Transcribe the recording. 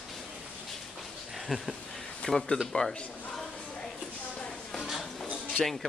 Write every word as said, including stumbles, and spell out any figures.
Come up to the bars. Jane, come.